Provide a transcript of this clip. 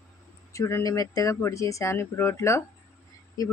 చూడండి, మెత్తగా పొడి చేశాను ఇప్పుడు రోట్లో. ఇప్పుడు.